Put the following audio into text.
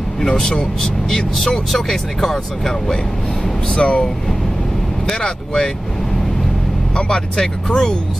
You know, showcasing their car in some kind of way. So, that out the way, I'm about to take a cruise.